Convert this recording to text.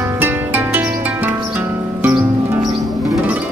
(no speech)